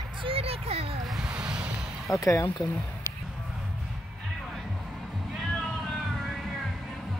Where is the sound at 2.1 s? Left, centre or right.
Left.